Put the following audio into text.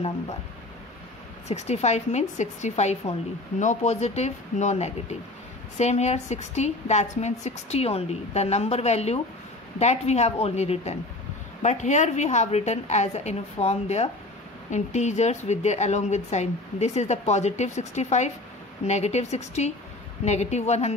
Number. 65 means 65 only, no positive, no negative. Same here, 60, that means 60 only, the number value that we have only written. But here we have written as in form the integers with their along with sign. This is the positive 65, negative 60, negative 100.